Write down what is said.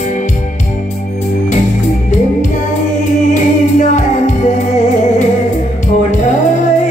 Đêm nay Noel về, hồn ơi.